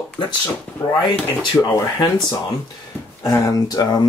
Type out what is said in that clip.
Let's jump right into our hands-on, and